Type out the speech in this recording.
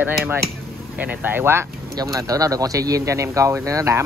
Anh em ơi, cái này tệ quá. Chung là tưởng đâu được con xe zin cho anh em coi nó đã.